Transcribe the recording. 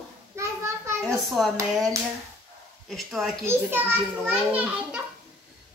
Eu sou a Amélia, estou aqui de novo.